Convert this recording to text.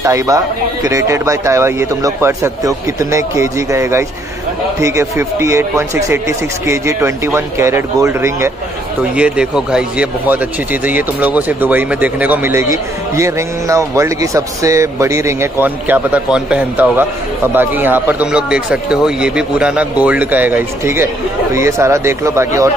Taiba, created by Taiba, ये तुम लोग पढ़ सकते हो कितने केजी का है गाइस, ठीक है। 58.686 kg 21 carat gold ring है। तो ये देखो गाइस, ये बहुत अच्छी चीज़ है, ये तुम लोगों को सिर्फ दुबई में देखने को मिलेगी। ये रिंग ना वर्ल्ड की सबसे बड़ी रिंग है, कौन क्या पता कौन पहनता होगा। और बाकी यहाँ पर तुम लोग देख सकते हो ये भी पूरा ना गोल्ड का है गाइस, ठीक है। तो ये सारा देख लो, बाकी और।